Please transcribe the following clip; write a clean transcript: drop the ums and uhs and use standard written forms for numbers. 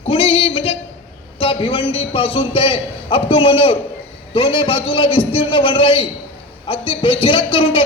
कुणीही म्हणजे भिवंडी पासून ते अप टू मनोर दोन्ही बाजूला विस्तीर्ण वनराई अगदी बेचिराख करून टाकली.